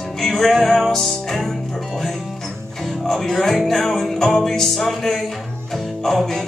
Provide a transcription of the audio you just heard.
To be Red House and Purple Haze. I'll be right now and I'll be someday. I'll be.